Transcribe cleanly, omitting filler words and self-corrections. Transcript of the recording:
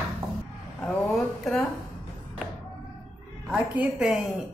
A outra. Aqui tem